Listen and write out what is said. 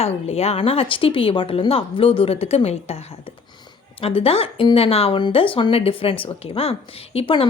ஆகும் இல்லையா? ஆனால் HDPE பாட்டில் வந்து அவ்வளோ தூரத்துக்கு மெல்ட் ஆகாது. அதுதான் இந்த நான் வந்து சொன்ன டிஃப்ரென்ஸ், ஓகேவா? இப்போ நம்ம